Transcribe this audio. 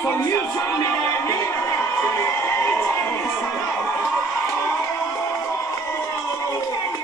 So you shouldn't be there neither. Let me tell you something.